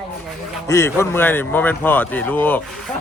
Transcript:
พี่คนเมื่อยนี่บ่แม่นพ่อติลูก